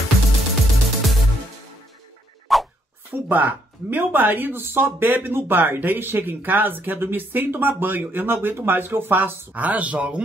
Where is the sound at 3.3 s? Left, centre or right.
Right.